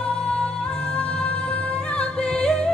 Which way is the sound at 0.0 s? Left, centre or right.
Centre.